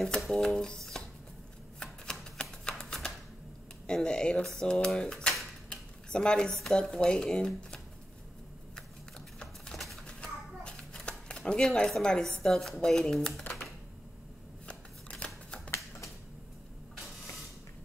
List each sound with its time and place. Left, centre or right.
0.0 s a sound: centre
3.8 s speech: centre
4.6 s cutlery: centre
9.8 s bird: centre
10.0 s a sound: centre
11.9 s speech: centre
14.7 s scissors: centre